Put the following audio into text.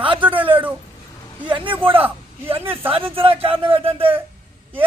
నాథుడే లేడు. ఇవన్నీ సాధించడానికి కారణం ఏంటంటే.